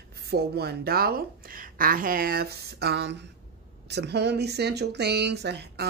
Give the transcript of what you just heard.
For $1. I have some home essential things.